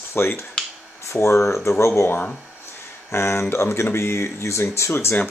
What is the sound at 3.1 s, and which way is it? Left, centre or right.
Speech, left.